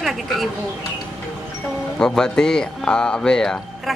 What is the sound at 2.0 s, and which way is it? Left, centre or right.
A woman's voice, centre.